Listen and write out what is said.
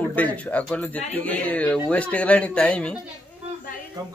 ଉଡେଇଛୁ ଆଉ କହିଲୁ ଯେତିକି ୱେଷ୍ଟ ହେଇଗଲାଣି ଟାଇମ୍।